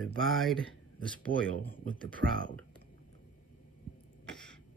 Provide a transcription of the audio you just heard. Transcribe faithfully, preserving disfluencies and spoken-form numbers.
Divide the spoil with the proud.